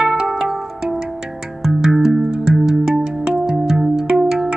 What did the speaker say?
(no speech)